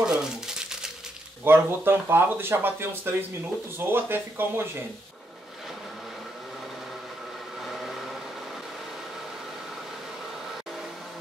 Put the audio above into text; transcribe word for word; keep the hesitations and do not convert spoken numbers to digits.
Morango. Agora eu vou tampar, vou deixar bater uns três minutos ou até ficar homogêneo.